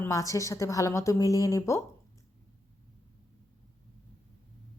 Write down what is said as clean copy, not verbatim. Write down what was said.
মাছের সাথে ভালো মতো মিলিয়ে নেব।